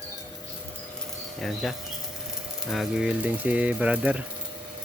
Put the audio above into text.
Yan siya. Nag-welding si brother.